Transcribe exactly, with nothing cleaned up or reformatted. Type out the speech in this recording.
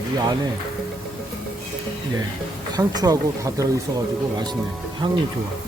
이 안에 예, 상추하고 다 들어있어가지고 맛있네요. 향이 좋아요.